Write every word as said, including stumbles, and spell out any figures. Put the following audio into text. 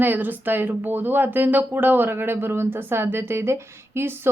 ಎದುರಿಸ್ತಾ ಇರ್ಬೋದು, ಅದರಿಂದ ಕೂಡ ಹೊರಗಡೆ ಬರುವಂಥ ಸಾಧ್ಯತೆ ಇದೆ. ಈ.